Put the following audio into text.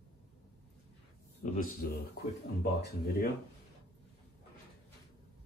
So this is a quick unboxing video.